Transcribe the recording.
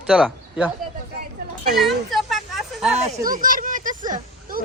चला या. तू कर मग तसं. तू.